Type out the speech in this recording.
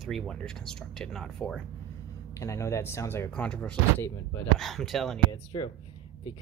Three wonders constructed, not four. And I know that sounds like a controversial statement, but I'm telling you, it's true.